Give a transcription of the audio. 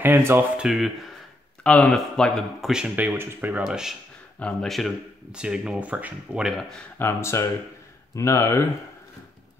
Hands off to, other than the question B, which was pretty rubbish. They should have said ignore friction, but whatever. So no.